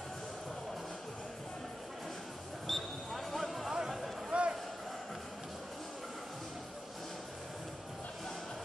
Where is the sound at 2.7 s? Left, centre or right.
Centre.